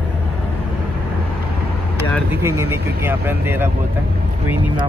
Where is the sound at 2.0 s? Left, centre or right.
Centre.